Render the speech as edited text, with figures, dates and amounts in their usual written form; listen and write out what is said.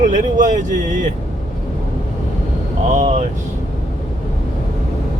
내리고 가야지. 아씨.